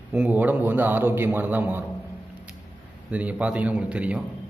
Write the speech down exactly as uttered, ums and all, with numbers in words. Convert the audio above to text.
உங்கள் உடம்பு வந்து ஆரோக்கியமானதாக மாறும். இது நீங்கள் பார்த்தீங்கன்னா உங்களுக்கு தெரியும்.